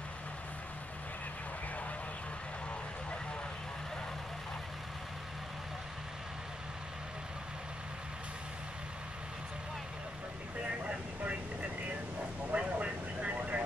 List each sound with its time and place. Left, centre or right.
10.6 s vehicle: right